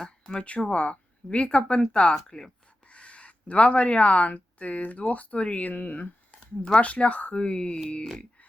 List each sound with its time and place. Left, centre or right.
0.0 s speech: centre
0.4 s speech: left